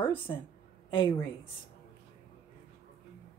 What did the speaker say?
Person, Aries.